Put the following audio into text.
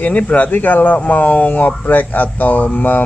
Ini berarti kalau mau ngoprek atau